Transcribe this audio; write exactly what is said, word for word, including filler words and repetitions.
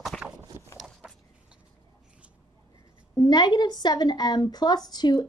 Negative seven m plus two